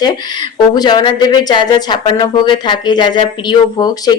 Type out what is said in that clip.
প্রভু জগন্নাথ দেবের যা যা 56 ভোগে থাকে, যা যা প্রিয় ভোগ,